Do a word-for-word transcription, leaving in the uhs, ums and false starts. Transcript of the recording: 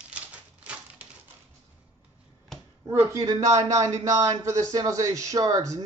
Rookie to nine ninety-nine for the San Jose Sharks,